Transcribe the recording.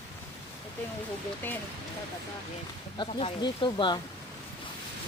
Ito yung huhugutin. Yes. At least dito ba?